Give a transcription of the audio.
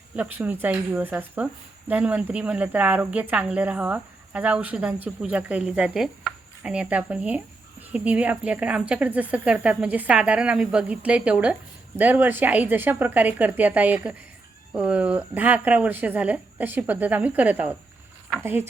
लक्ष्मीचाही दिवस असतो. धन्वंतरी म्हणलं तर आरोग्य चांगलं राहावं, आज औषधांची पूजा केली जाते. आणि आता आपण हे हे दिवे आपल्याकडे आमच्याकडे जसं करतात, म्हणजे साधारण आम्ही बघितलं आहे तेवढं दरवर्षी आई जशा प्रकारे करते, आता एक 10-11 वर्ष झालं तशी पद्धत आम्ही करत आहोत. आता हे.